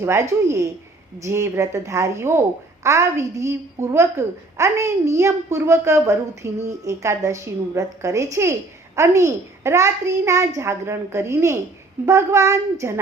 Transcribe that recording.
જોઈએ. જે વ્રતધારીઓ આ વિધિપૂર્વક અને નિયમપૂર્વક વરુથીની એકાદશીનું વ્રત કરે છે અને રાત્રિના જાગરણ કરીને ભગવાન.